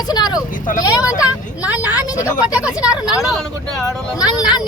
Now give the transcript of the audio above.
వచ్చినారు. ఏమంటా నా మీదకి కొట్టకొచ్చినారు నన్ను.